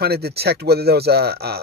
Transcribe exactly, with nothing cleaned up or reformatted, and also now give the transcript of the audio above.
Trying to detect whether there was a, a